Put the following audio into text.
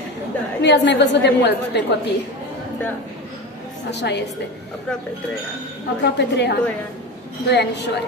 Da, nu i-ați mai văzut de mult pe copii. Da. Așa este. Aproape 3 ani. Aproape 3 ani. 2 ani. 2 anișori.